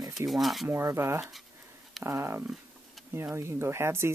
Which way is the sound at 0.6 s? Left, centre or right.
Right.